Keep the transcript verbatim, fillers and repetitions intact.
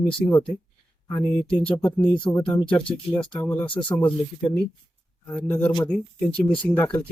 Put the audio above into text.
Missing होते आणि त्यांच्या पत्नीसोबत आम्ही चर्चा केली असता आम्हाला असं समजलं की त्यांनी अ, नगरमध्ये त्यांची मिसिंग दाखल केली.